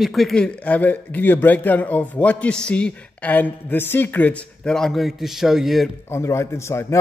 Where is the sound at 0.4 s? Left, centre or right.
Left.